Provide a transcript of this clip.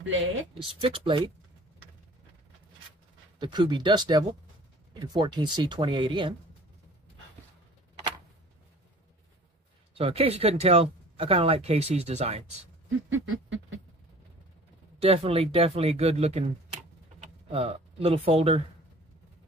Blade. It's fixed blade. The Kubey Dust Devil in 14C28N. So in case you couldn't tell, I kind of like KC's designs. Definitely, definitely good looking little folder.